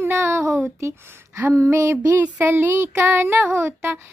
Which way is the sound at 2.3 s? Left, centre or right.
Right.